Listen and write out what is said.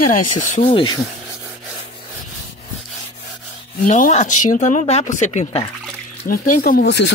Tirar esse sujo, não, a tinta não dá pra você pintar. Não tem como você.